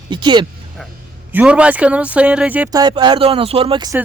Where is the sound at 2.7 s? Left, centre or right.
Centre.